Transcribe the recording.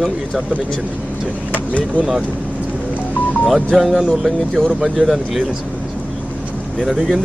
ఈ చట్టం ఇచ్చింది మీకు నాకు. రాజ్యాంగాన్ని ఉల్లంఘించి ఎవరు పనిచేయడానికి లేదు. నేను అడిగింది.